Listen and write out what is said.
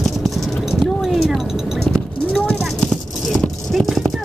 No era un hueco, no era cualquiera. Tenía.